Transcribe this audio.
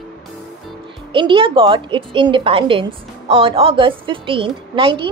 India got its independence on August 15, 19.